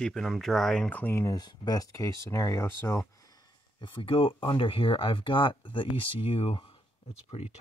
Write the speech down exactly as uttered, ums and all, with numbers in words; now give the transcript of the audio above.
Keeping them dry and clean is best case scenario. So if we go under here, I've got the E C U, it's pretty tight.